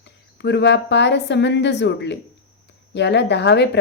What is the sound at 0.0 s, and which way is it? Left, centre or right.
A woman's voice, left.